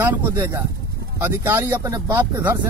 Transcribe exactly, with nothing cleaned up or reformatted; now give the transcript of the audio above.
को देगा। अधिकारी अपने बाप के घर से।